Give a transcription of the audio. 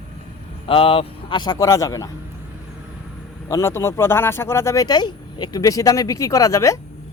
আশা করা যাবে না। অন্যতম প্রধান আশা করা যাবে এটাই, একটু বেশি দামে বিক্রি করা যাবে।